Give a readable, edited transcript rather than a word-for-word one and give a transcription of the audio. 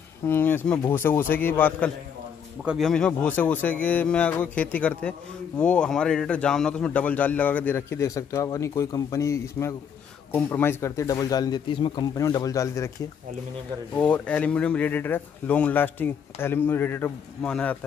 इसमें भूसे वूसे की बात कर, कभी हम इसमें भूसे वूसे के में कोई खेती करते हैं वो हमारा रेडिएटर जाम ना हो तो इसमें डबल जाली लगा के दे रखी है, देख सकते हो आप। नहीं कोई कंपनी इसमें कॉम्प्रोमाइज़ करती है, डबल जाली देती है, इसमें कंपनी में डबल जाली दे रखी है। एल्यूमिनियम का रेडिएटर और एल्यूमिनियम रेडिएटर है, long lasting aluminium radiator माना जाता है।